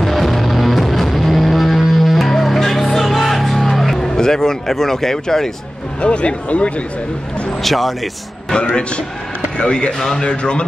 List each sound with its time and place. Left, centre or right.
0.0 s music: centre
4.1 s speech: centre
5.9 s speech: left
7.6 s speech: centre
9.6 s speech: left
9.9 s speech: centre
10.2 s speech: left